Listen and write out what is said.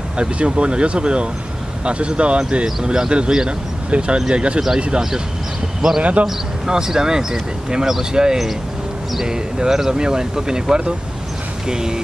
Al principio un poco nervioso, pero ansioso estaba antes, cuando me levanté el otro día, ¿no? Sí. Ya el día del clásico estaba ahí, sí estaba ansioso. ¿Vos, Renato? No, sí, también tenemos la posibilidad de haber dormido con el Popi en el cuarto, que